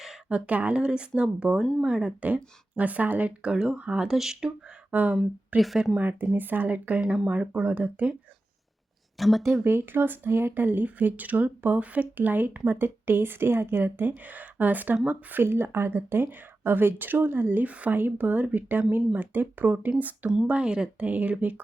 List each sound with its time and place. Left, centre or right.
0.3 s speech: right
0.8 s speech: centre
2.3 s speech: right; by 4.5 s centre
4.9 s speech: right
5.5 s speech: centre
6.0 s speech: right
9.1 s speech: centre
9.6 s speech: right
16.0 s speech: right
20.5 s speech: centre
21.0 s speech: right